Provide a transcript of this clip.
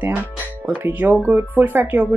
हैं। और फिर yogurt, full fat yogurt.